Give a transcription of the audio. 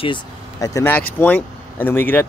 At the max point, and then we get up.